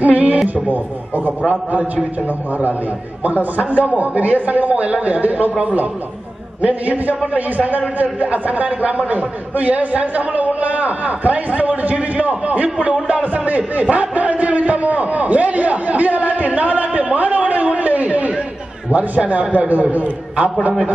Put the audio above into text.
జీవితము ఒక ప్రార్థన జీవితంగా మారాలి. మన సంఘము, మీరు ఏ సంఘమో వెళ్ళండి, అది నో ప్రాబ్లం. నేను ఇది చెప్పండి, ఈ సంఘాన్ని విడిచి ఆ సంఘానికి రమ్మని. నువ్వు ఏ సంఘంలో ఉన్నా క్రైస్తవుడి జీవితం ఇప్పుడు ఉండాల్సింది ప్రార్థన జీవితము. ఏలియా నీ అలాంటి నాలాంటి మానవుడే ఉండి వర్షాన్ని ఆపాడు. ఆపడమే.